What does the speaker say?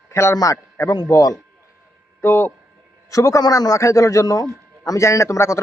খেলার মাঠ এবং বল। তো শুভকামনা নোয়াখালী দলের জন্য। আমি জানি না তোমরা কতটা।